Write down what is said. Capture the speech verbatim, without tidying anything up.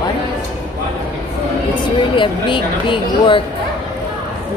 It's really a big, big work.